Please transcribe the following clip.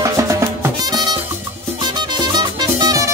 (no speech)